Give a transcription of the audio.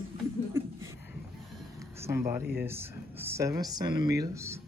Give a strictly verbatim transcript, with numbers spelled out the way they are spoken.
Somebody is seven centimeters.